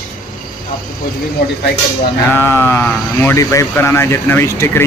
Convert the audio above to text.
आपको कुछ भी मॉडिफाई करवाना है। हाँ, मॉडिफाई कराना है, जितना भी स्टिकरिंग।